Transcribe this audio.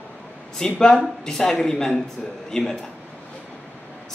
ሲባል disagreement ይመጣል።